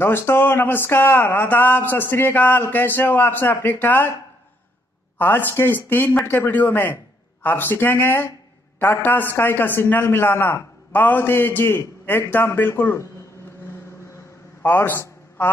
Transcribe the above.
दोस्तों नमस्कार, आदाब, सत श्री अकाल। कैसे हो आप सब? ठीक ठाक। आज के इस 3 मिनट के वीडियो में आप सीखेंगे टाटा स्काई का सिग्नल मिलाना, बहुत ही इजी, एकदम बिल्कुल। और।